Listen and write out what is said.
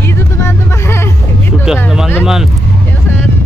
Itu teman-teman. Sudah teman-teman. Yang sangat.